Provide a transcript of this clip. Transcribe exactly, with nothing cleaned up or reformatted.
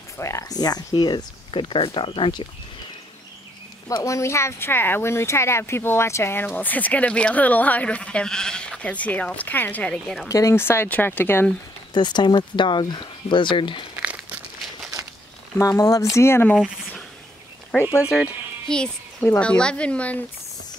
For us. Yeah, he is good guard dog, aren't you? But when we have try, when we try to have people watch our animals, it's gonna be a little hard with him because he'll kind of try to get them. Getting sidetracked again, this time with the dog, Blizzard. Mama loves the animals. Right, Blizzard? He's We love you. eleven months.